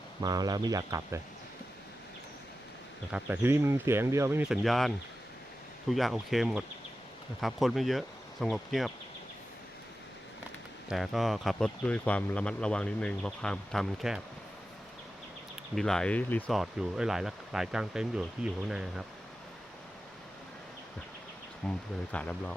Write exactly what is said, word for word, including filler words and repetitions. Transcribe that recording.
มาแล้วไม่อยากกลับเลย นะครับ แต่ที่นี่มันเสียอย่างเดียวไม่มีสัญญาณ ทุกอย่างโอเคหมด นะครับ คนไม่เยอะสงบเงียบ แต่ก็ขับรถด้วยความระมัดระวังนิดนึงเพราะความทางมันแคบ มีหลายรีสอร์ทอยู่เอ้ยหลายหลายกางเต็นท์อยู่ที่อยู่ข้างในครับ ชมบรรยากาศรอบๆ